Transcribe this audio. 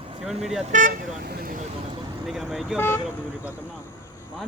Sivan media 3.0 அன்பு நெஞ்சங்களுக்கு வணக்கம். இன்றைக்கி நம்ம எங்கே வந்திருக்கிறோம் அப்படின்னு சொல்லி பார்த்தோம்னா,